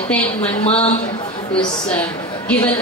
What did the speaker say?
Thank my mom who's given.